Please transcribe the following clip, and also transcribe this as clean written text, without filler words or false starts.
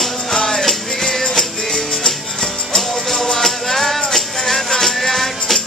I appear to be. Although I laugh and I act.